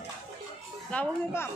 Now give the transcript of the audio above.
Lawuhmu kok.